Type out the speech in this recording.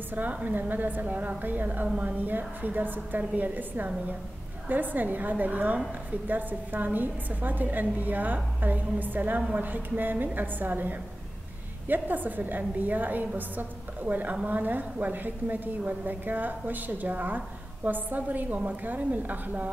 إسراء من المدرسة العراقية الألمانية في درس التربية الإسلامية. درسنا لهذا اليوم في الدرس الثاني صفات الأنبياء عليهم السلام والحكمة من إرسالهم. يتصف الأنبياء بالصدق والأمانة والحكمة والذكاء والشجاعة والصبر ومكارم الأخلاق.